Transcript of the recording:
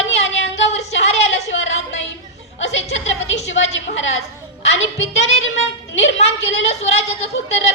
आणि अंगावर शहारे आल्याशिवाय राहत नाही, असे छत्रपती शिवाजी महाराज. आणि पित्याने निर्माण केलेलं स्वराज्याचं फक्त.